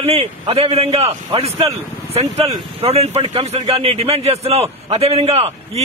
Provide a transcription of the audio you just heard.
అదేవిధంగా Additional Central Provident Fund Commissioner గారిని demand చేస్తున్నాం. అదేవిధంగా ఈ